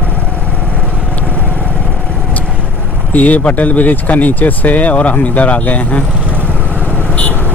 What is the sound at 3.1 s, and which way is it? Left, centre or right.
Speech, left.